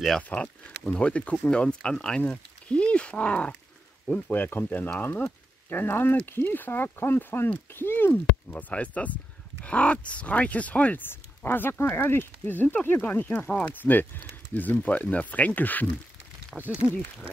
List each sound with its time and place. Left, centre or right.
0.2 s speech: left
4.3 s speech: left
11.1 s speech: left
13.5 s speech: centre
13.8 s speech: left
16.5 s speech: centre